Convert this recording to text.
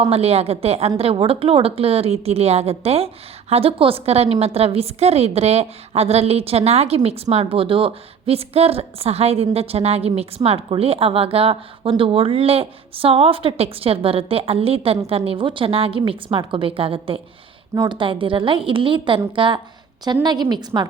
ಫಾರ್ಮಲ್ಲಿ ಆಗುತ್ತೆ, ಅಂದರೆ ಒಡಕ್ಲು ಒಡಕ್ಲು ರೀತಿಲಿ ಆಗುತ್ತೆ. ಅದಕ್ಕೋಸ್ಕರ ನಿಮ್ಮ ಹತ್ರ ವಿಸ್ಕರ್ ಇದ್ದರೆ ಅದರಲ್ಲಿ ಚೆನ್ನಾಗಿ ಮಿಕ್ಸ್ ಮಾಡ್ಬೋದು. ವಿಸ್ಕರ್ ಸಹಾಯದಿಂದ ಚೆನ್ನಾಗಿ ಮಿಕ್ಸ್ ಮಾಡ್ಕೊಳ್ಳಿ. ಆವಾಗ ಒಂದು ಒಳ್ಳೆ ಸಾಫ್ಟ್ ಟೆಕ್ಸ್ಚರ್ ಬರುತ್ತೆ. ಅಲ್ಲಿ ತನಕ ನೀವು ಚೆನ್ನಾಗಿ ಮಿಕ್ಸ್ ಮಾಡ್ಕೋಬೇಕಾಗತ್ತೆ. ನೋಡ್ತಾ ಇದ್ದೀರಲ್ಲ, ಇಲ್ಲಿ ತನಕ ಚೆನ್ನಾಗಿ ಮಿಕ್ಸ್.